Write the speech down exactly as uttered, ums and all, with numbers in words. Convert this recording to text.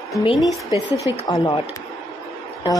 Many specific a lot.